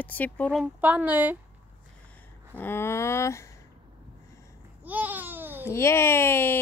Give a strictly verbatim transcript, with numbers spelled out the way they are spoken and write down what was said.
Si Purumpano. Ah. Yay! Yay!